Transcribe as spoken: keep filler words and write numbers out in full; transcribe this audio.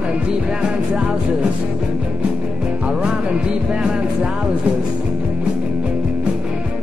Independent houses. I run independent houses.